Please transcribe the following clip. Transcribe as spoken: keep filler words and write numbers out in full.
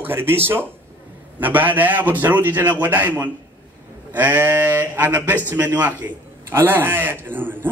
Ukaribisho, na baada ya hapo tutarudi tena kwa Diamond. Eh, ana best man wake. Ala. Naye.